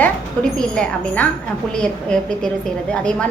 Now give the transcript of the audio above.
துடிப்பு இல்லை அப்படின்னா புள்ளி எப்படி தேர்வு செய்கிறது, அதே மாதிரி.